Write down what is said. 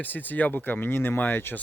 Всі ці яблука мені немає часу.